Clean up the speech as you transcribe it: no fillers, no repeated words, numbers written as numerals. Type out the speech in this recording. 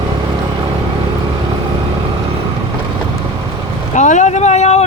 હાલો, તમે અહીંયા આવો.